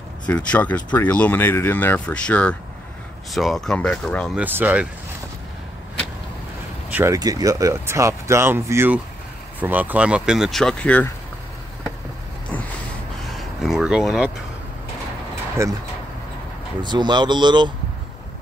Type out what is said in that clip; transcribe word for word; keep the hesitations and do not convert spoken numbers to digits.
See, the truck is pretty illuminated in there for sure. So I'll come back around this side, try to get you a top-down view from I'll climb up in the truck here. And we're going up, and we'll zoom out a little.